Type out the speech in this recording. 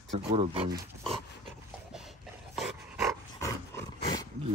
What up, Junior?